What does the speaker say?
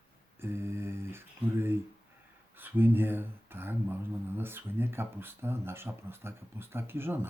Z której słynie, tak można nazwać, słynie kapusta, nasza prosta kapusta kiszona.